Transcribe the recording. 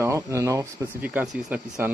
No, w specyfikacji jest napisane.